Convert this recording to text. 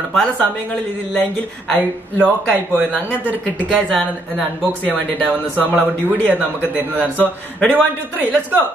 പല സമയങ്ങളിൽ ഇതില്ലെങ്കിൽ ലോക്കായി പോയിരുന്നു. അങ്ങനത്തെ ഒരു കിട്ടിക്കായ സാധനം അൺബോക്സ് ചെയ്യാൻ വേണ്ടിയിട്ടാവുന്നത്. സോ നമ്മൾ അവർ ഡ്യൂട്ടി അത് നമുക്ക് തരുന്നതാണ്. So ready, 1 2 3 let's go.